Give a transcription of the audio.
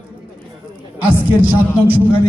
আজকের ৭ নং সুখারী।